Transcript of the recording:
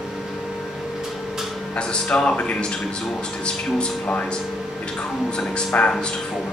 As a star begins to exhaust its fuel supplies, it cools and expands to form a